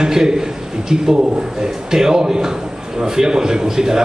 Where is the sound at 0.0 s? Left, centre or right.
Centre.